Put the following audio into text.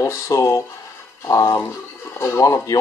Also, one of the